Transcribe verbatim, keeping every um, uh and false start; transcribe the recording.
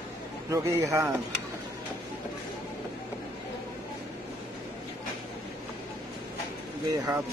Joguei errado. Joguei errado.